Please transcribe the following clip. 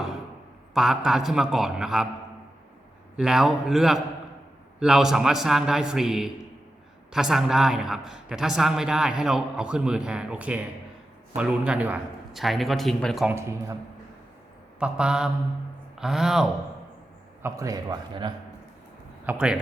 ปาการ์ดขึ้นมาก่อนนะครับ แล้วเลือกเราสามารถสร้างได้ฟรี ถ้าสร้างได้นะครับ แต่ถ้าสร้างไม่ได้ให้เราเอาขึ้นมือแทน โอเค มาลุ้นกันดีกว่า ใช้นี่ก็ทิ้งไปกองทิ้งครับปะปามอ้าว อัปเกรดว่ะ เดี๋ยวนะ อัปเกรด